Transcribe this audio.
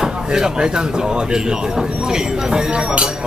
这个白酱哦，对对对对。这个有。